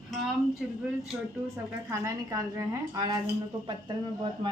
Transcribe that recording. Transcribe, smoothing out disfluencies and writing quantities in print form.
हम चुलबुल छोटू सबका खाना निकाल रहे हैं और आज हम लोग को पत्तल में बहुत मन।